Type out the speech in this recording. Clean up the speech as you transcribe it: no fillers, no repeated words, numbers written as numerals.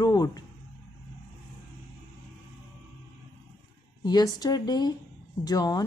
Road. Yesterday John.